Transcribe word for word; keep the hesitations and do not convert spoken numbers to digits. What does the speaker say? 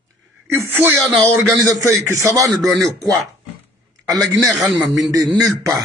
Il faut y en organiser fait que ça va nous donner quoi? À la Guinée, minde nulle part.